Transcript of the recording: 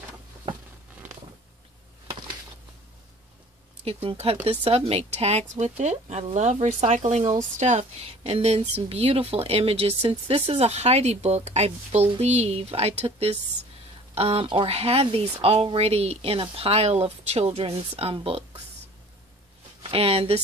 You can cut this up, make tags with it. I love recycling old stuff. And then some beautiful images. Since this is a Heidi book, I believe I took this or had these already in a pile of children's books. And this